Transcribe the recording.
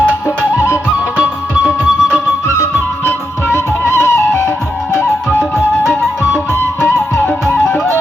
(no speech)